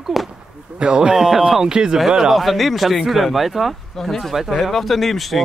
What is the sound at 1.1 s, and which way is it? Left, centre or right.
Speech, centre.